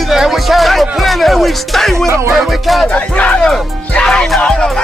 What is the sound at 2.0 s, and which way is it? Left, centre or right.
Music, right.